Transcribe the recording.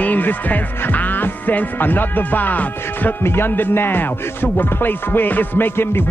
Is tense. I sense another vibe took me under now to a place where it's making me.